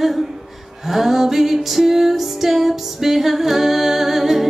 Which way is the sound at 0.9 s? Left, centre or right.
Centre.